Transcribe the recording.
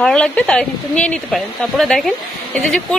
ভালো লাগবে তারা কিন্তু নিয়ে নিতে পারেন। তারপরে দেখেন এই যে।